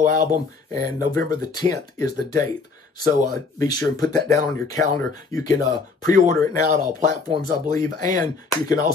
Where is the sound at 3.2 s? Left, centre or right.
Centre.